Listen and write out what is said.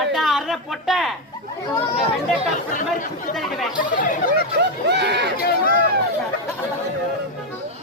அரை பொட்ட வெண்டைக்காய் போடுற மாதிரி புட்டு தள்ளிடுவேன்.